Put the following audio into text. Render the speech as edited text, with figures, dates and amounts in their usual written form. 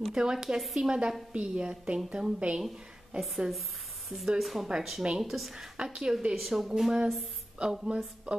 Então aqui acima da pia tem também esses dois compartimentos. Aqui eu deixo algumas